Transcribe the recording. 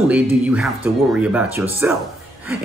Only do you have to worry about yourself.